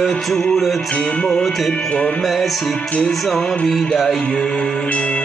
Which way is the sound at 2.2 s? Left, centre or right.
Centre.